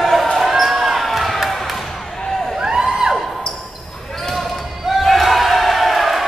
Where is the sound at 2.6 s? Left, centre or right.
Centre.